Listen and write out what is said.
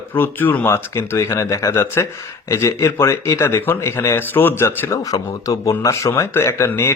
প্রচুর মাছ কিন্তু এখানে দেখা যাচ্ছে। এই যে এরপরে এটা দেখুন, এখানে স্রোত যাচ্ছিল সম্ভবত বন্যার সময়, তো একটা নেট।